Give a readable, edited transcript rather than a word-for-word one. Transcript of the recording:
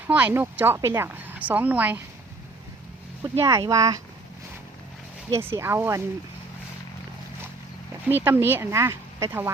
ฮอยนกเจาะไปแล้วสองหน่วย คุณยายว่า อย่าสิเอาอัน แบบมีตำหนิอะนะ ไปถวาย